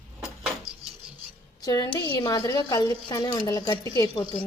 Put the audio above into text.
చూడండి, ఈ మాదిరిగా కలిపుతానే ఉండాలి, గట్టిగా అయిపోతుంది.